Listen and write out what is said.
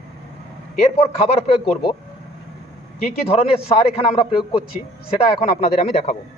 এরপর খাবার প্রয়োগ করব। কী কী ধরনের সার এখানে আমরা প্রয়োগ করছি সেটা এখন আপনাদের আমি দেখাবো।